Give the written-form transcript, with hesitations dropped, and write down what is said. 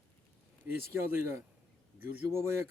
Eski adıyla Gürcü Baba.